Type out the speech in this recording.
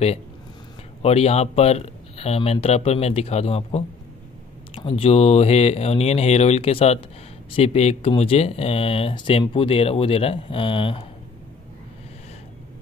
पे। और यहाँ पर मिंत्रा पर मैं दिखा दूँ आपको, जो है onion hair oil के साथ सिर्फ एक मुझे शैम्पू दे रहा, वो दे रहा है।